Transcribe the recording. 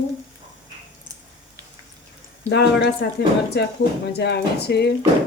દાળવડા સાથે મરચાં ખૂબ મજા આવે છે.